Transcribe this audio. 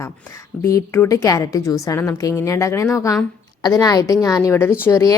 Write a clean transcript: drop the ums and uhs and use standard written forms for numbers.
Beetroot carrot ജ്യൂസാണ്. നമുക്ക് എങ്ങനെയാണ് ഉണ്ടാക്കണേ നോക്കാം. അതിനായിട്ട് ഞാനിവിടെ ഒരു ചെറിയ